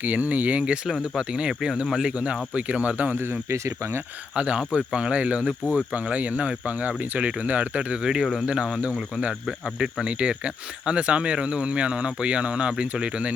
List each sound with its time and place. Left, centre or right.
0.0 s speech: right
4.4 s speech: right
5.9 s speech: right
8.2 s speech: centre
8.4 s speech: centre